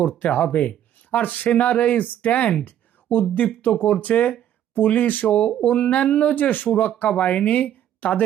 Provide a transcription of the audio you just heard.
করতে হবে। আর সেনার এই স্ট্যান্ড উদ্দীপ্ত করছে পুলিশ ও অন্যান্য যে সুরক্ষা বাহিনী তাদের।